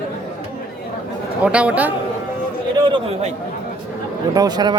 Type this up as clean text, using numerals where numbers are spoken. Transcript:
ওটা ওটা এটা ওরকমই ভাই। ওটাও সাড়ে।